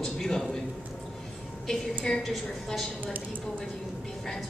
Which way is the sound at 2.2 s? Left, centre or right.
Centre.